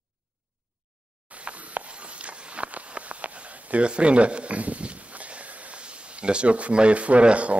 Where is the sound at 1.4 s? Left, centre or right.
Right.